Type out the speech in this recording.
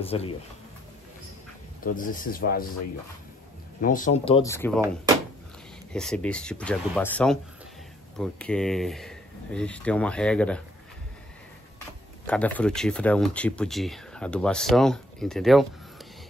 Ali, ó. Todos esses vasos aí, ó. Não são todos que vão receber esse tipo de adubação, porque a gente tem uma regra, cada frutífera é um tipo de adubação, entendeu?